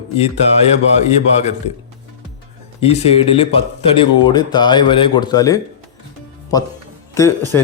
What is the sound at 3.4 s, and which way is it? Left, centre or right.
Speech, centre.